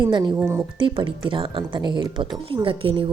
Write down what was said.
ನೀವು ಮುಕ್ತಿ ಪಡಿತೀರಾ ಅಂತಾನೆ ಹೇಳ್ಬೋದು. ಲಿಂಗಕ್ಕೆ ನೀವು.